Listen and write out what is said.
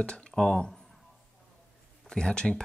Or the hatching.